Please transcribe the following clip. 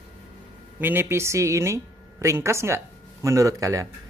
Mini PC ini ringkas nggak menurut kalian?